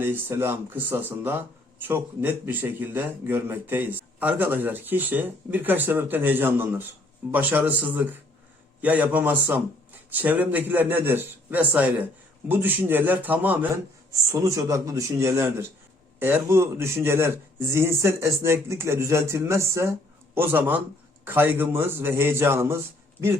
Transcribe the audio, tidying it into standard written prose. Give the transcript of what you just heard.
Aleyhisselam kıssasında çok net bir şekilde görmekteyiz. Arkadaşlar, kişi birkaç sebepten heyecanlanır. Başarısızlık, ya yapamazsam, çevremdekiler nedir vesaire. Bu düşünceler tamamen sonuç odaklı düşüncelerdir. Eğer bu düşünceler zihinsel esneklikle düzeltilmezse o zaman kaygımız ve heyecanımız bir